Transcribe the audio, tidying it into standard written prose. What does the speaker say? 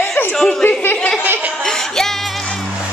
Totally. Yay!